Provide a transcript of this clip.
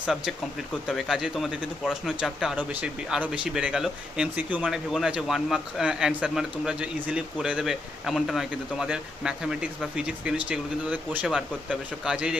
Subject complete করতে হবে। কাজে তোমাদের কিন্তু পড়াশোনার চাপটা আরও বেশি বেড়ে গেল। এমসিকিউ মানে ভেবো না যে 1 মার্ক অ্যান্সার মানে তোমরা যে ইজিলি করে দেবে, এমনটা নয়। কিন্তু তোমাদের ম্যাথামেটিক্স বা ফিজিক্স, কেমিস্ট্রি এগুলো কিন্তু তোমাদের কোষে বার করতে হবে। সো কাজেই।